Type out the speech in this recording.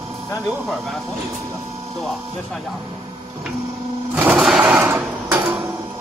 咱留一块儿，咱送你就行了，是吧？别全压住了。